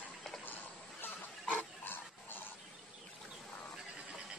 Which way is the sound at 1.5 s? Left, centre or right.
Left.